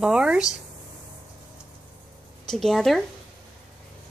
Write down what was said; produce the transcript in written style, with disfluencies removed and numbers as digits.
Bars together.